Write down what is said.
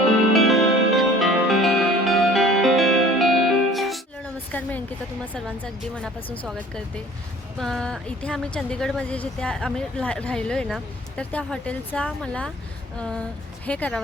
Hello, नमस्कार. मी अंकिता, तुम्हा सर्वांचं अगदी मनापासून स्वागत करते. इथे आम्ही चंदीगडमध्ये जिथे आम्ही राहिलो आहे ना, तर त्या हॉटेलचा मला हे करावं.